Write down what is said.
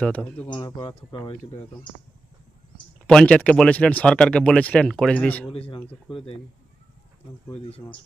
হতো? হয়তো গঙ্গাপাড়া থোকরা বাড়ি চলে যেতাম। পঞ্চায়েতকে বলেছিলেন, সরকারকে বলেছিলেন, করে হ্যাঁ, দিয়েছে? বলেছিলাম তো, করে দেয়নি, তখন করে দিয়েছে মাস্টার।